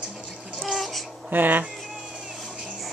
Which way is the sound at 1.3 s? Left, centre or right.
Right.